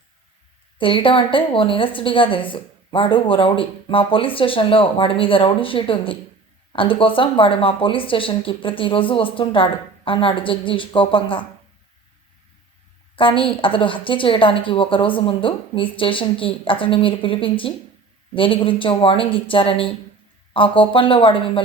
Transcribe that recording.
తెలియటం అంటే ఓ నేరస్తుడిగా తెలుసు. వాడు ఓ రౌడీ. మా పోలీస్ స్టేషన్లో వాడి మీద రౌడీ షీట్ ఉంది. అందుకోసం వాడు మా పోలీస్ స్టేషన్కి ప్రతిరోజు వస్తుంటాడు అన్నాడు జగదీష్ కోపంగా. కానీ అతడు హత్య చేయడానికి ఒకరోజు ముందు మీ స్టేషన్కి అతన్ని మీరు పిలిపించి దేని గురించో వార్నింగ్ ఇచ్చారని, ఆ కోపంలో వాడు మిమ్మల్ని